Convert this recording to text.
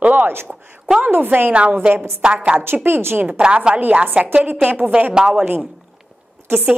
Lógico, quando vem lá um verbo destacado te pedindo para avaliar se aquele tempo verbal ali que se